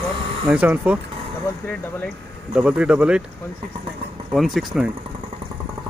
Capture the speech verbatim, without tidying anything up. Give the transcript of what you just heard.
Nine seven four Double three double eight. Double three double eight. One six nine. One six nine.